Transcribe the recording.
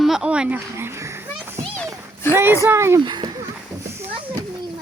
Ми Оня. Заїжджаємо.